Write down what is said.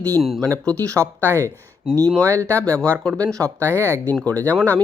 দিন মানে প্রতি সপ্তাহে নিম অয়েলটা ব্যবহার করবেন সপ্তাহে একদিন করে। যেমন আমি